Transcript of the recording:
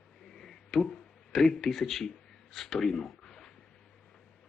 Тут 3000 сторінок.